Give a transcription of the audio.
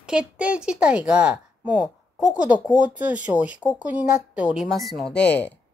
決定自体がもう国土交通省被告になっておりますので、